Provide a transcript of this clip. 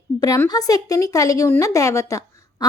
బ్రహ్మశక్తిని కలిగి ఉన్న దేవత.